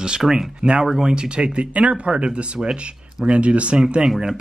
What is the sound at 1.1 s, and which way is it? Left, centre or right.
Speech, right.